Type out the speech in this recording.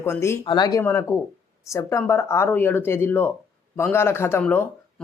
అలాగే మనకు సెప్టెంబర్ 6, 7 తేదీల్లో బంగాళాఖాతంలో.